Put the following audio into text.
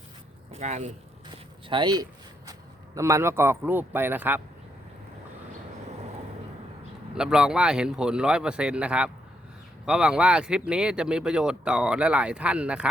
การ ใช้ น้ำมันมะกอกลูบไปนะครับ รับรองว่าเห็นผล 100%นะครับ ก็หวังว่าคลิปนี้จะมีประโยชน์ต่อหลายๆท่านนะครับ